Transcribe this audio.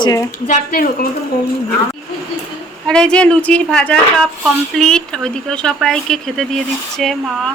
যারটাই হোক আমাকে মোমো। আর এই যে লুচি ভাজা সব কমপ্লিট, ওইদিকে সবাইকে খেতে দিয়ে দিচ্ছে মা।